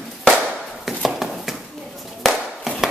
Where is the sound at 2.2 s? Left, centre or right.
Centre.